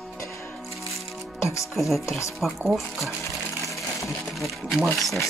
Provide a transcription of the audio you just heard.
Так сказать, распаковка. Это вот масло.